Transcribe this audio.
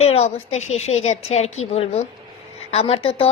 অবস্থা শেষ হয়ে যাচ্ছে, আর কি বলবো। আমার তো।